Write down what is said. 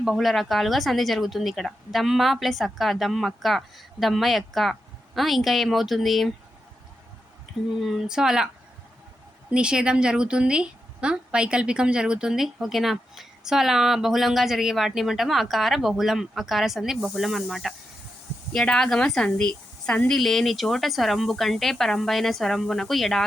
బహుళ రకాలుగా సంధి జరుగుతుంది ఇక్కడ. దమ్మ ప్లస్ అక్క, దమ్మక్క, దమ్మయక్క. ఇంకా ఏమవుతుంది? సో అలా నిషేధం జరుగుతుంది, వైకల్పికం జరుగుతుంది. ఓకేనా? సో అలా బహుళంగా జరిగే వాటిని ఏమంటాము? అకార బహుళం, అకార సంధి బహుళం అన్నమాట. ఎడాగమ సంధి. సంధి లేని చోట స్వరంబు కంటే పరంబైన స్వరంబునకు.